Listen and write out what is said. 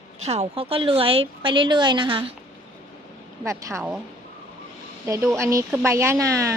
เถาเขาก็เลื้อยไปเรื่อยๆนะคะ แบบเถา เดี๋ยวดูอันนี้คือใบย่านาง